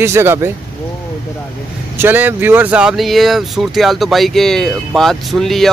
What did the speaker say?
किस जगह पे? वो उधर आगे। चलें व्यूअर्स, आपने ये सूरत हाल तो भाई के बात सुन ली है।